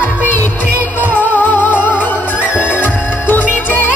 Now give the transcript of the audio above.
তুমি যে।